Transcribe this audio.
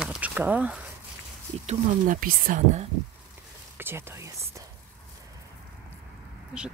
I tu mam napisane, gdzie to jest. Że